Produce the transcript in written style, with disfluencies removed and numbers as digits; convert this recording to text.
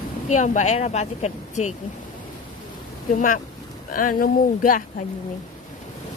Iki ombake ora pati gede iki. Cuma anu munggah banyune.